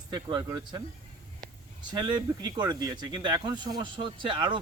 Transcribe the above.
থেকে ক্রয় করেছেন, ছেলে বিক্রি করে দিয়েছে, কিন্তু এখন সমস্যা হচ্ছে আরো।